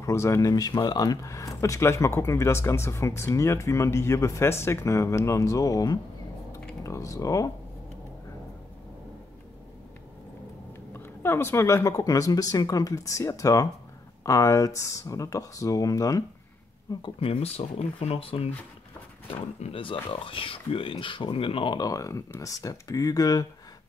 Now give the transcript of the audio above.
Sein, nehme ich mal an. Würde ich gleich mal gucken, wie das Ganze funktioniert, wie man die hier befestigt. Ne, wenn dann so rum. Oder so. Ja, müssen wir gleich mal gucken. Das ist ein bisschen komplizierter als... Oder doch so rum dann. Mal gucken, hier müsste auch irgendwo noch so ein... Da unten ist er doch. Ich spüre ihn schon genau. Da unten ist der Bügel.